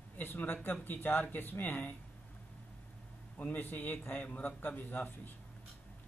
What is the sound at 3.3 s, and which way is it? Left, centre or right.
A man's voice, left.